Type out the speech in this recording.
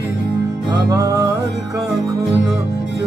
আবার কখনো।